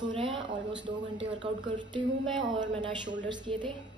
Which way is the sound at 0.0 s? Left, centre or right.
Centre.